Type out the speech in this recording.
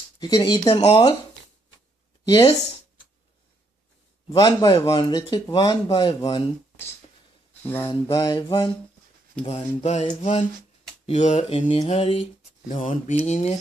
You can eat them all? Yes? One by one, Rithvik, one by one. One by one. One by one. You are in a hurry. Don't be in a